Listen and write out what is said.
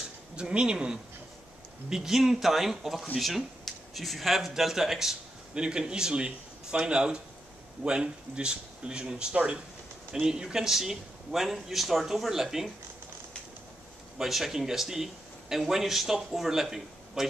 The minimum begin time of a collision. So if you have delta x, then you can easily find out when this collision started. And you can see when you start overlapping by checking SD, and when you stop overlapping by